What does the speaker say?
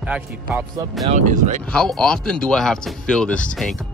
Actually pops up now is, right, how often do I have to fill this tank